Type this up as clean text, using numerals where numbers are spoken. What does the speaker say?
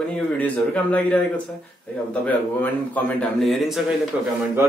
पनि यो भिडियोजहरू काम लागिरहेको छ है। अब तपाईँहरूको पनि कमेन्ट हामीले हेरिन्छ, कहिलेको कमेन्ट।